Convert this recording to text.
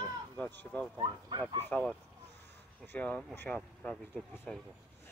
Brat się bał, tam napisała, musiała poprawić, dopisać, bo.